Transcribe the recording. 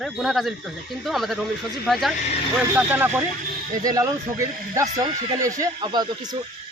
গুনাহ কাজে লিপ্ত হয়ে যায়। কিন্তু আমাদের রমি সজীব ভাইজান ওই কাজটা না করে এই যে লালন ফকির বৃদ্ধাশ্রম, সেখানে এসে আপাতত কিছু।